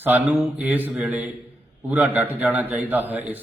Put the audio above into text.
سانوں اس ویلے پورا ڈٹ جانا چاہیدا ہے۔ اس